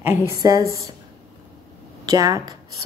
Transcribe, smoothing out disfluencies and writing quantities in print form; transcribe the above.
And he says, Jack.